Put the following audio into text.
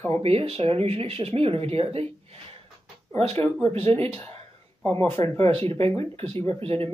Can't be here, so unusually it's just me on the video today. Orasco represented by my friend Percy the Penguin, because he represented